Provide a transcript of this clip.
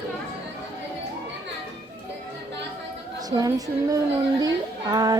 শ্যামসুন্দর মন্দির আর।